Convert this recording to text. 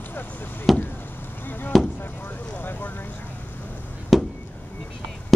What are you doing, Cyborg Ranger?